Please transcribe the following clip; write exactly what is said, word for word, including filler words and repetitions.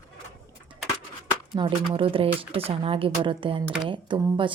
ನೋಡಿ, ಮುರಿದ್ರೆ ಎಷ್ಟು ಚೆನ್ನಾಗಿ ಬರುತ್ತೆ ಅಂದರೆ ತುಂಬ.